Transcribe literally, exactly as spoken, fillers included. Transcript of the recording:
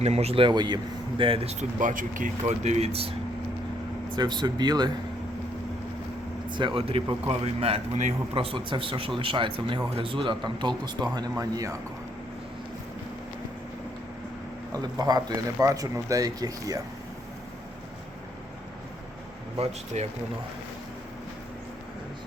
Неможливо їм. Де я десь тут бачу кілька, от дивіться. Це все біле. Це от ріпаковий мед. Вони його просто, це все, що лишається, вони його гризуть, а там толку з того нема ніякого. Але багато я не бачу, але в деяких є. Бачите, як воно.